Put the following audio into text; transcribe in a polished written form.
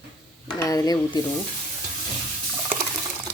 அதிலே ஊற்றிடுவோம்.